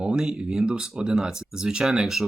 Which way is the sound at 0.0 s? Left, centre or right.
Centre.